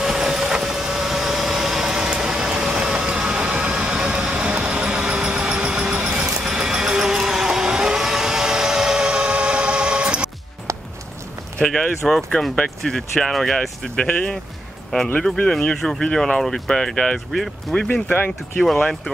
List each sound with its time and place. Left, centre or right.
0.0 s vehicle: centre
11.6 s speech: centre
14.0 s speech: centre
15.8 s speech: centre
17.7 s speech: centre
18.0 s speech: left